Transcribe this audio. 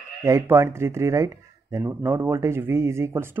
8.33, right? Then node voltage V is equals to